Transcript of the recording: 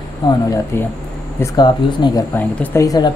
On हो जाती है, जिसका आप यूज़ नहीं कर पाएंगे। तो इस तरीके से आप।